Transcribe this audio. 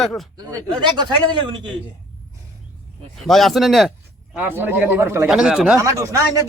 এক ছাইড়া দিলে নাকি? ভাই আসছেন না? আর মানে কি খালি মানুষটা লাগে। আনে দিচ্ছ না? আমার দোষ না।